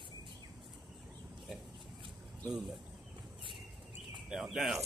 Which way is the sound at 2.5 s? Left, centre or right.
Centre.